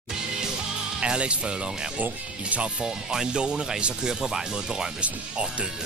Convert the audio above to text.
Alex Furlong er ung, i topform og en lovende racerkører på vej mod berømmelsen og døden.